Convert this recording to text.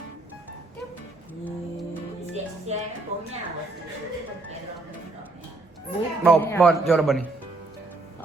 เสียไหมผมยาวเสียเขียนลองดูดอก บอกโจระบนี่